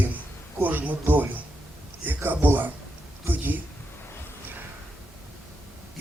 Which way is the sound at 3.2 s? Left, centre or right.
Right.